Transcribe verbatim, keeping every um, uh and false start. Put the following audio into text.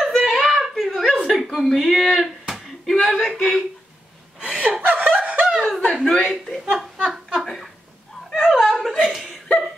É rápido, eles a comer e nós aqui. Às da noite. Olha lá, menina.